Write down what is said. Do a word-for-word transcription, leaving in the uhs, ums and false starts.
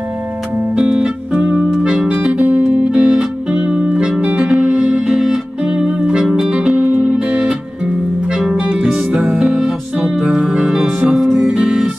Πιστεύω στο τέλος αυτής.